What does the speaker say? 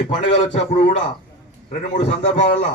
పండుగలు వచ్చినప్పుడు కూడా 2-3 సందర్భాలలో.